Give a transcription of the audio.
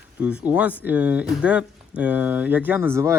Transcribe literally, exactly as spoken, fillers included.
Тобто у вас е, іде, е, як я називаю,